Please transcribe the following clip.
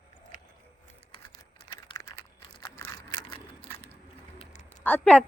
అది.